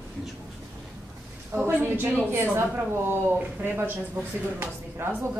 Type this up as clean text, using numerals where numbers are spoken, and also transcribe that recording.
Fizičkog sukoba. Osumnjičenik je zapravo prebačen zbog sigurnosnih razloga.